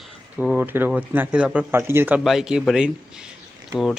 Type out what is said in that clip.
તો ઠેલો હોતી નાખીએ તો આપણે ફાટી ગયા કાલ બાઈક એ ભરાઈને. તો.